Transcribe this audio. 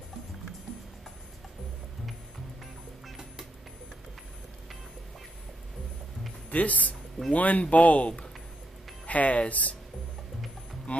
This one bulb has